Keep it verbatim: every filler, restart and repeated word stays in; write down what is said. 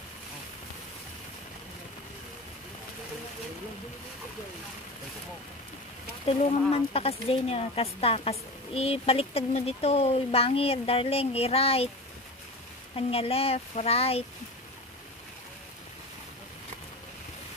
Tulungan man pa kas Jane, kasta, kas, ibaliktad mo dito, ibangir, darling, i-right. Kanya left, right.